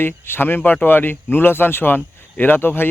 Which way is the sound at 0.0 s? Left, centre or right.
Left.